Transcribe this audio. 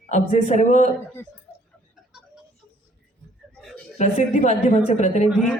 आमचे सर्व प्रसिद्धी माध्यमांचे प्रतिनिधी.